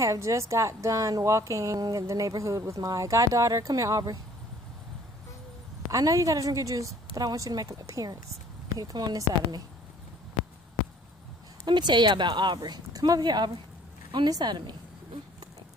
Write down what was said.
Have just got done walking in the neighborhood with my goddaughter. Come here, Aubrey. I know you got to drink your juice, but I want you to make an appearance. Here, come on this side of me. Let me tell you about Aubrey. Come over here, Aubrey. On this side of me.